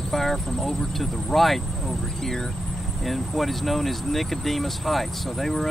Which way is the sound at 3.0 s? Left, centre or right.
Centre.